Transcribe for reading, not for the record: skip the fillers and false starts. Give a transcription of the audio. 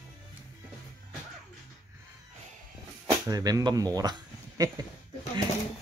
그래, 맨밥 먹어라.